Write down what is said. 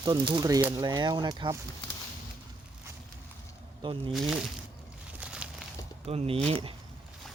ต้นทุเรียนแล้วนะครับ ต้นนี้ ต้นนี้